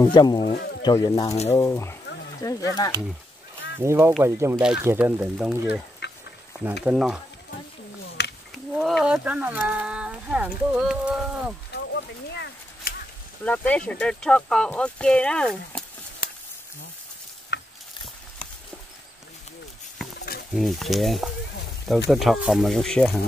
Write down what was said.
Cho mù cho Việt Nam đâu. Mấy bó qua cho một đây chia trên tỉnh đông gì là cho nó. Wow, cho nó mà hàng tôi. Là bé sẽ được cho có ok đó. Ừ, chị tao tôi cho có mà lúc xe hàng.